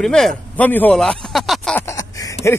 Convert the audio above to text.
Primeiro? Vamos enrolar. Ele